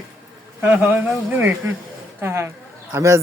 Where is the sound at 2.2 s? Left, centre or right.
Right.